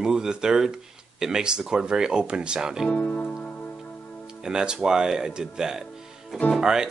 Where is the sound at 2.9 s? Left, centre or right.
Left.